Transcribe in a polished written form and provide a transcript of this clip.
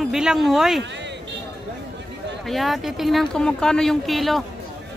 Bilanghoy. Kaya titingnan ko magkano yung kilo.